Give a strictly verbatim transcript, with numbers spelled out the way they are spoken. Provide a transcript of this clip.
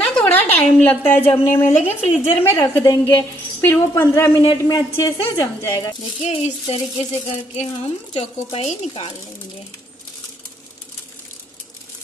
थोड़ा टाइम लगता है जमने में, लेकिन फ्रीजर में रख देंगे, फिर वो पंद्रह मिनट में अच्छे से जम जाएगा। देखिए इस तरीके से करके हम चोकोपाई निकाल लेंगे।